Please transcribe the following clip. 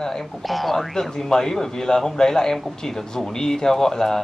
Em cũng không có ấn tượng gì mấy, bởi vì là hôm đấy là em cũng chỉ được rủ đi theo gọi là.